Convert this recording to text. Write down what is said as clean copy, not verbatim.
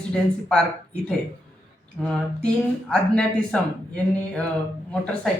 Residency park इथे तीन अज्ञात इसम यांनी मोटरसायकल.